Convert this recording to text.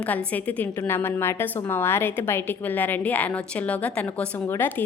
కలిసి అయితే తింటున్నాం అనమాట. సో మా వారైతే బయటికి వెళ్ళారండి. ఆయన వచ్చేలోగా తన కోసం కూడా.